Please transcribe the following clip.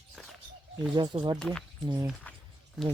એ જશે ભાટીએ ને.